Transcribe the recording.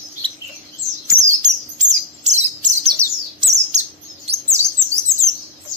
(no speech)